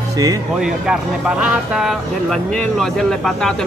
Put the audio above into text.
Sì. Poi carne panata, dell'agnello e delle patate.